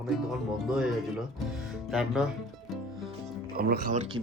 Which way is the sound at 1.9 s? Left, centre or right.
Centre.